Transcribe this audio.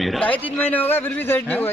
2.5-3 महीने हो गए फिर भी सेट नहीं हुआ।